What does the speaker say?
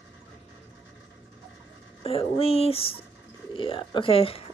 At least, yeah, okay.